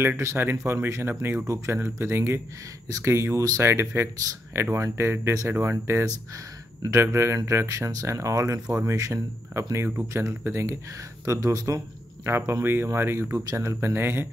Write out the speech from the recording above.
Related सारी information अपने YouTube channel पे देंगे। इसके use, side effects, advantage, disadvantage, drug drug interactions and all information अपने यूट्यूब चैनल पे देंगे। तो दोस्तों, आप अभी हमारे यूट्यूब चैनल पर नए हैं।